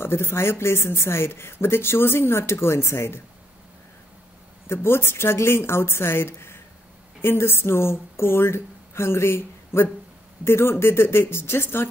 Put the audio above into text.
with a fireplace inside, but they're choosing not to go inside. They're both struggling outside in the snow, cold, hungry, but they're just not.